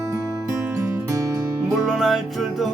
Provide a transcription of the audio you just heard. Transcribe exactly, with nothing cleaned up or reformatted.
물러날 줄도.